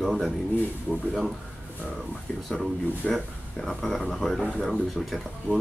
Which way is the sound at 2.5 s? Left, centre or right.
Centre.